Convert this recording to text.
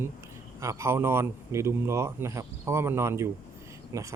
เพลานอนหรือดุมล้อนะครับ เพราะว่ามันนอนอยู่ นะครับ